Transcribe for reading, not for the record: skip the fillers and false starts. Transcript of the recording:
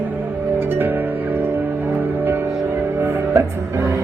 แต่ทำไม